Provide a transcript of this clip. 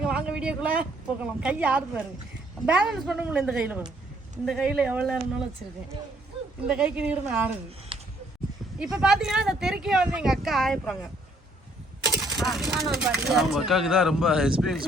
வாங்க வீடியோக்குள்ளே போகலாம். கையை ஆடுது பாருங்க, பேலன்ஸ் பண்ண முடியல. இந்த கையில் பாருங்க, இந்த கையில் எவ்வளோ நேரம்னாலும் வச்சுருக்கேன். இந்த கைக்கு நீர்னு ஆடுது. இப்போ பார்த்தீங்கன்னா இந்த தெருக்கியை வந்து எங்கள் அக்கா ஆயப்படுறாங்க. அவங்க அக்காவுக்கு தான் ரொம்ப எக்ஸ்பீரியன்ஸ்.